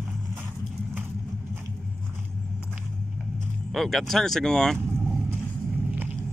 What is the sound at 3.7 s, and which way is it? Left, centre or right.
Speech, centre.